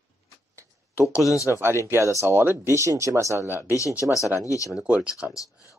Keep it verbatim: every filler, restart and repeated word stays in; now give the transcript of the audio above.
To'qqizinchi sinf olimpiada savoli, beshinchi masala, beshinchi masalani yechimini ko'rib chiqamiz.